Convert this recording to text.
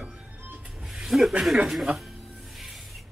Twende.